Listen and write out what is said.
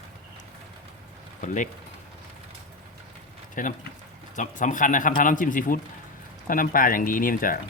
ขวดเล็ก ใช้น้ำสำคัญนะครับทำน้ำจิ้มซีฟู้ด ถ้าน้ำปลาอย่างดีนี่มันจะ